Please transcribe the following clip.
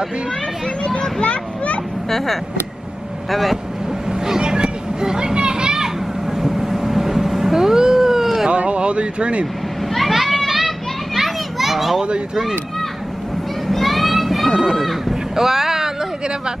Happy? Ajá. A ver. How old are you turning? How old are you turning? Wow, no, he did about.